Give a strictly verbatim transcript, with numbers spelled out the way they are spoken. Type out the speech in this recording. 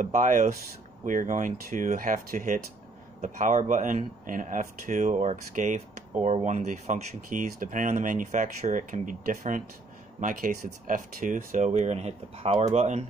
The BIOS, we are going to have to hit the power button and F two or escape or one of the function keys. Depending on the manufacturer, it can be different. In my case, it's F two, so we're gonna hit the power button.